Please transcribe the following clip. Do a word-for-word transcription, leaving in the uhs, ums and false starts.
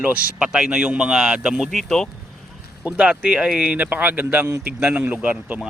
Halos patay na yung mga damo dito. Kung dati ay napakagandang tignan ng lugar nito, mga.